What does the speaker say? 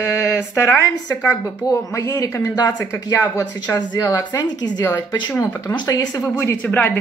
Стараемся как бы по моей рекомендации, как я вот сейчас сделала, акцентики сделать. Почему? Потому что если вы будете брать